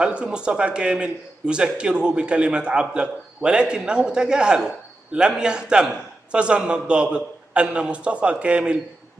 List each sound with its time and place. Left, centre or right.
0.0 s a man's voice: centre